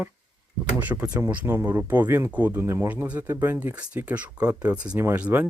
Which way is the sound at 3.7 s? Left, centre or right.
Right.